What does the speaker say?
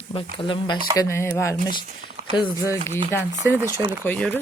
Bakalım başka ne varmış. Hızlı giyden. Seni de şöyle koyuyoruz.